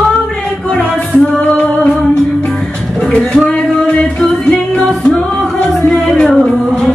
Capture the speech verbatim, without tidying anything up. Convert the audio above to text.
Pobre corazón, porque el fuego de tus lindos ojos negros.